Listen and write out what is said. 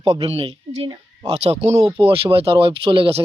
Problem নেই? জি না। আচ্ছা, কোনো প্রবাসী ভাই তার ওয়াইফ চলে গেছে।